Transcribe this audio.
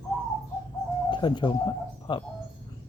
ท่านชมภาพ